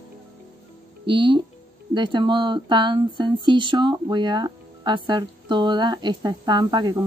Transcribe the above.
Y de este modo tan sencillo voy a hacer toda esta estampa que, como